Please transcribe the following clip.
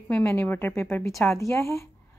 में मैंने butter paper बिछा दिया है।